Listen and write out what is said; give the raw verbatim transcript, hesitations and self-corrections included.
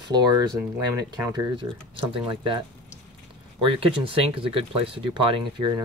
Floors and laminate counters or something like that. Or your kitchen sink is a good place to do potting if you're in a